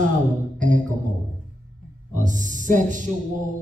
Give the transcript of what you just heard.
Sodom and Gomorrah. A sexual